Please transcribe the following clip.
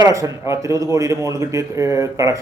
Collection 10-20 കോടിയുടെ മുകളിൽ കിട്ടിയ കളക്ഷൻ.